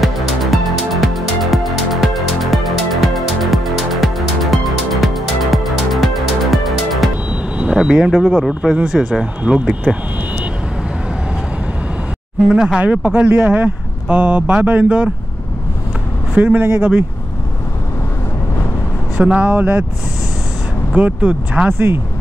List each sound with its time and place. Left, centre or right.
0.0 s music: centre
7.5 s speech: centre
12.5 s speech: centre
16.3 s speech: right
19.2 s speech: centre
20.9 s speech: right
21.6 s speech: right